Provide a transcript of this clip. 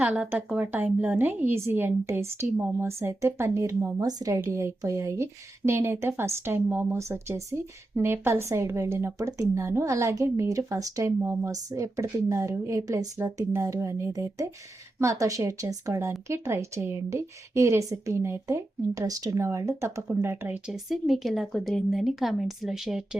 చాలా తక్కువ టైంలోనే easy and tasty momos అయితే పన్నీర్ మోమోస్ రెడీ అయిపోయాయి. నేనైతే ఫస్ట్ టైం మోమోస్ వచ్చేసి నేపాల్ సైడ్ వెళ్ళినప్పుడు తిన్నాను. అలాగే మీరు ఫస్ట్ టైం మోమోస్ ఎప్పుడు తిన్నారు, ఏ ప్లేస్లో తిన్నారు అనేది అయితే మాతో షేర్ చేసుకోవడానికి ట్రై చేయండి. ఈ రెసిపీని అయితే ఇంట్రెస్ట్ ఉన్న వాళ్ళు తప్పకుండా ట్రై చేసి మీకు ఎలా కుదిరిందని కామెంట్స్లో షేర్.